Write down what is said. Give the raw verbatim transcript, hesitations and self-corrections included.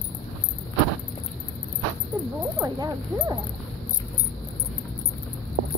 Good boy, that was good.